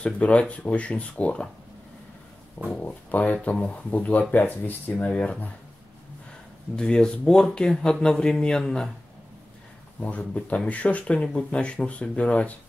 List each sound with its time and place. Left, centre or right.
0.0 s speech: left
2.7 s speech: left
5.0 s speech: centre
6.8 s speech: centre
9.9 s speech: left